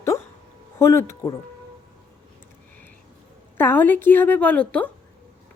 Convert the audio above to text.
তো হলুদ গুঁড়ো। তাহলে কি হবে বলো তো?